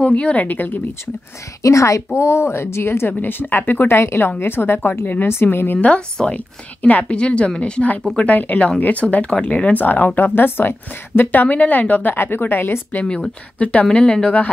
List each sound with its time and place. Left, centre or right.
0.0 s speech: left
1.6 s a woman's voice: left
2.1 s speech: left
3.2 s speech: left
5.3 s speech: left
5.8 s a woman's voice: left
8.2 s a woman's voice: left
9.8 s speech: left
11.4 s speech: left
12.1 s speech: left
13.0 s speech: centre
13.6 s a woman's voice: left